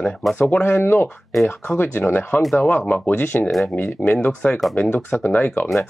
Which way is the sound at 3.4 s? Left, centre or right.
Centre.